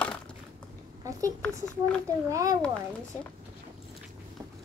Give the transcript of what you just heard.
I think this is one of the rare ones.